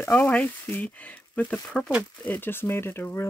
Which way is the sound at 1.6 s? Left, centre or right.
Centre.